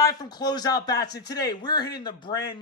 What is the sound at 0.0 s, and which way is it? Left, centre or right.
Speech, centre.